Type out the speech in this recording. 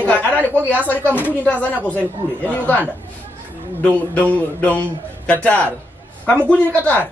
Adani kuonge hasa ni Kamukunji Tanzania koso en kure? En Uganda. Dong Qatar. Kamukunji ni Qatar.